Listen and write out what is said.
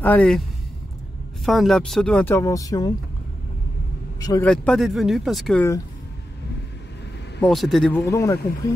Allez, fin de la pseudo-intervention. Je regrette pas d'être venu parce que... Bon, c'était des bourdons, on a compris.